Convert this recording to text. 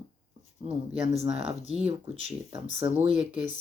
Ну, я не знаю, Авдіївку чи там село якесь.